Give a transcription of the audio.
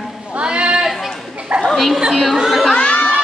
Thank you for coming.